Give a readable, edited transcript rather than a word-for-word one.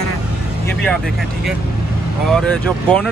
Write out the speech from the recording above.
ये भी आप देखें, ठीक है। और जो बोनट।